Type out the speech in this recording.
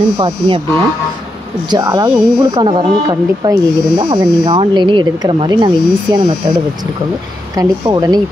பார்த்தீங்க அப்படின்னா, அதாவது உங்களுக்கான வரங்கள் கண்டிப்பாக இங்கே இருந்தால் அதை நீங்கள் ஆன்லைனே எடுக்கிற மாதிரி நாங்கள் ஈஸியான மெத்தடு வச்சுருக்கோங்க. கண்டிப்பாக உடனே.